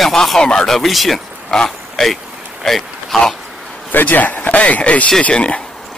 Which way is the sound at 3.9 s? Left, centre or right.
Left.